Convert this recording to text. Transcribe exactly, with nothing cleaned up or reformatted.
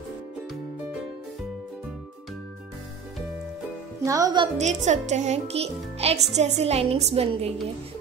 Now अब आप देख सकते हैं कि एक्स जैसी लाइनिंग्स बन गई है।